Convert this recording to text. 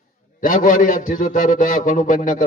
જા ગોડી, આજથી જો તારું દવાખાનું બંધ ન.